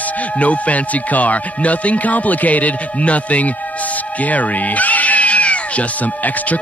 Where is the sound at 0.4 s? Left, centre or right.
Left.